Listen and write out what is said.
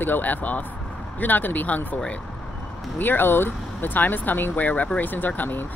To go F off. You're not going to be hung for it. We are owed. The time is coming where reparations are coming.